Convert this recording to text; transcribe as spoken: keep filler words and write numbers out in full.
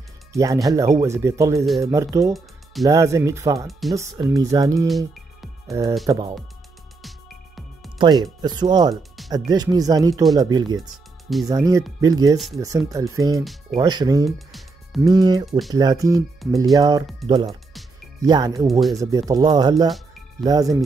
يعني هلا هو إذا بيطلق مرته لازم يدفع نص الميزانية آه، تبعه. طيب السؤال، قديش ميزانيته لبيل جيتس؟ ميزانية بيل جيتس لسنة ألفين وعشرين مية وثلاثين مليار دولار. يعني هو إذا بده يطلقها هلا لازم.